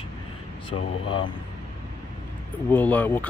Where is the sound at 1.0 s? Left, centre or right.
Left.